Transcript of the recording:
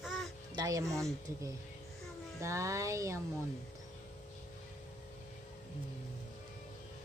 Diamond. Sige. Diamond.